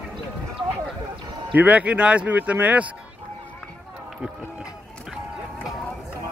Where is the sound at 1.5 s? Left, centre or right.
Centre.